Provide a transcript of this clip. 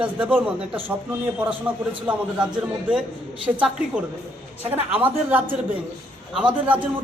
দেববর্মন একটা স্বপ্ন নিয়ে পড়াশোনা করেছিল আমাদের রাজ্যের মধ্যে, সে চাকরি করবে। সেখানে আমাদের রাজ্যের ব্যাংক, আমাদের রাজ্যের মধ্যে।